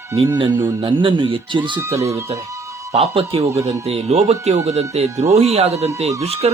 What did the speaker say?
ನಿನ್ನನ್ನು ನನ್ನನ್ನು ಎಚ್ಚರಿಸುತ್ತಲೇ ಇರುತ್ತದೆ. ಪಾಪಕ್ಕೆ ಹೋಗದಂತೆ, ಲೋಭಕ್ಕೆ ಹೋಗದಂತೆ, ದ್ರೋಹಿಯಾಗದಂತೆ, ದುಷ್ಕರ್ಮ.